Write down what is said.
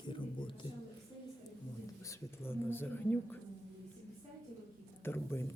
Роботи. От Світлана Захнюк, Торбинка.